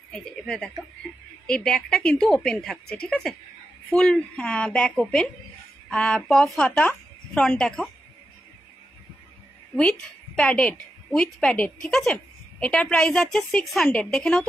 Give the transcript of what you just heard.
এই যে এভাবে দেখো, হ্যাঁ, এই ব্যাকটা কিন্তু ওপেন থাকছে, ঠিক আছে? ফুল back open, puff হাতা, ফ্রন্ট দেখো, উইথ প্যাডেড, ঠিক আছে? এটার প্রাইস আছে 600। দেখে নাও তো।